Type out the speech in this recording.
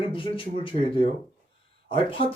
무슨 춤을 춰야 돼요? 아니,